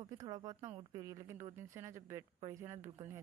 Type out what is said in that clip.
वो भी थोड़ा बहुत ना उठ भी रही है, लेकिन 2 दिन से ना जब बेड पड़ी थी ना बिल्कुल नहीं।